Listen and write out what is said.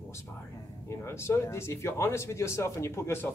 More sparring, you know. So this, if you're honest with yourself and you put yourself